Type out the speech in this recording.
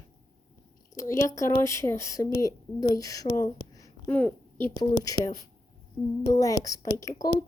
Я, короче, собі дійшов, ну, і получив Black Spiky Coat.